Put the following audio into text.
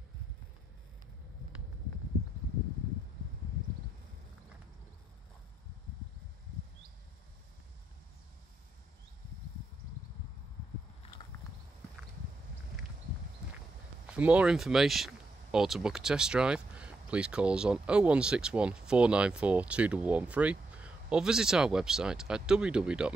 For more information or to book a test drive, please call us on 0161 494 2113 or visit our website at www.